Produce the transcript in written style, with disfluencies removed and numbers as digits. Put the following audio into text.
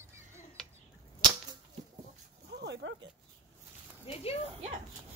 Oh, I broke it. Did you? Yeah.